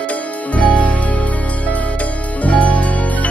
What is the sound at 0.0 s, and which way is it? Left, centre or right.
Music, left.